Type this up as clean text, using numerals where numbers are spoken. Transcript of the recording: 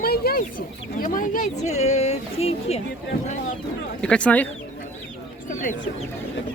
Маю яйці. Я маю яйці ті. Яка ціна їх? 130.